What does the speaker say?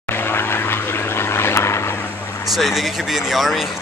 So you think you could be in the army?